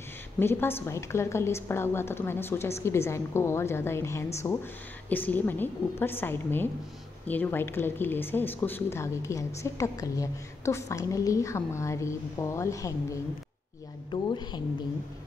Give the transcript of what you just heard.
मेरे पास white colour का less पड़ा हुआ था तो मैंने सोचा इसकी डिज़ाइन को और ज़्यादा इन्हेंस हो, इसलिए मैंने ऊपर साइड में ये जो वाइट कलर की लेस है इसको सुई धागे की हेल्प से टक कर लिया। तो फाइनली हमारी वॉल हैंगिंग या डोर हैंगिंग।